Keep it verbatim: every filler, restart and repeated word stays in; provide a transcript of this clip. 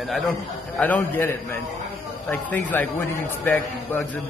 I don't, I don't get it, man. Like things like, what do you expect? Bugs and